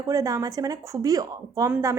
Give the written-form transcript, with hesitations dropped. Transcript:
করে দাম আছে, মানে খুবই কম দামে।